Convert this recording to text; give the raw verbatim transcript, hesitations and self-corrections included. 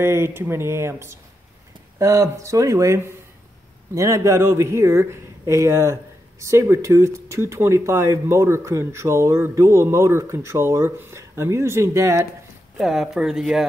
Way too many amps. Uh, so anyway, then I've got over here a uh, Sabertooth two twenty-five motor controller, dual motor controller. I'm using that uh, for the uh,